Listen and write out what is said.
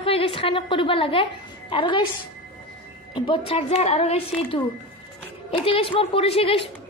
গাইছ connect কৰিব লাগে। আৰু গাইছ, চাৰ্জাৰ। আৰু গাইছ, এইটো গাইছ মোৰ পৰিছে গাইছ।